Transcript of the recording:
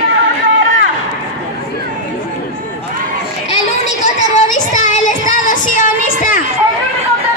El único terrorista, el Estado sionista.